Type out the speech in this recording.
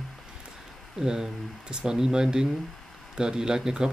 Das war nie mein Ding, da die leitende Körper.